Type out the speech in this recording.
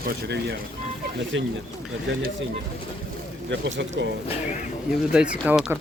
Хоче рив'єра. Насіння, для насіння. Для посадкового. Є в людей цікава.